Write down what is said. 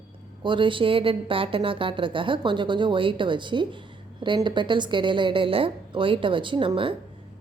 ஒரு ஷேடட் பேட்டர்னாக காட்டுறதுக்காக கொஞ்சம் கொஞ்சம் ஒயிட்டை வச்சு ரெண்டு பெட்டல்ஸ்க்கு இடையில இடையில ஒயிட்டை வச்சு நம்ம.